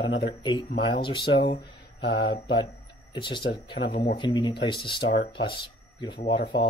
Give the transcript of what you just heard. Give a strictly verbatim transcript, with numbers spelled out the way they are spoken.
Another eight miles or so, uh, but it's just a kind of a more convenient place to start, plus beautiful waterfall.